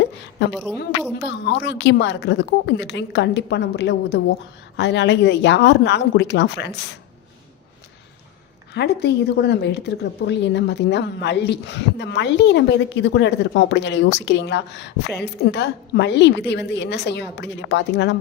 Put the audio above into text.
நம்ம ரொம்ப ரொம்ப ஆரோக்கியமாக இருக்கிறதுக்கும் இந்த ட்ரிங்க் கண்டிப்பான முறையில் உதவும். அதனால் இதை யாருனாலும் குடிக்கலாம் ஃப்ரெண்ட்ஸ். அடுத்து இது கூட நம்ம எடுத்துருக்கிற பொருள் என்ன பார்த்திங்கன்னா மல்லி. இந்த மல்லி நம்ம எதுக்கு இது கூட எடுத்துருக்கோம் அப்படின்னு சொல்லி யோசிக்கிறீங்களா ஃப்ரெண்ட்ஸ்? இந்த மல்லி விதை வந்து என்ன செய்யும் அப்படின்னு சொல்லி பார்த்தீங்கன்னா, நம்ம